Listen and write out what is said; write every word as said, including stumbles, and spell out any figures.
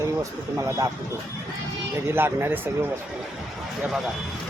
वस्तू तुम्हाला दाखवतो, घरी लागणारे सगळे वस्तू. हे बघा.